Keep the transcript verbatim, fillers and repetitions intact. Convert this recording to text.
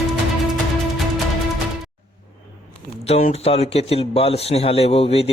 दौंड तालुक्यातील बालस्नेहालय व वेदिक.